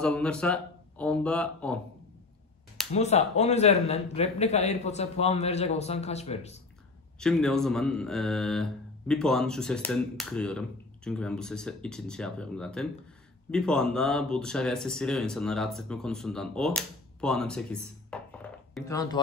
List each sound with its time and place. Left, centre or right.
0.0 s speech: centre
2.9 s speech: centre
7.2 s speech: centre